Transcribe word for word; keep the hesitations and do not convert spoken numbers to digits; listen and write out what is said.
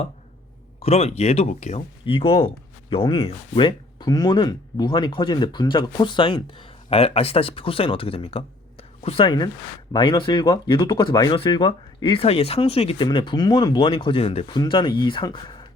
그러면 얘도 볼게요. 이거 영이에요. 왜? 분모는 무한히 커지는데 분자가 코사인, 아, 아시다시피 코사인 어떻게 됩니까? 코사인은 마이너스 일과 얘도 똑같이 마이너스 일과 일 사이의 상수이기 때문에 분모는 무한히 커지는데 분자는 이 상,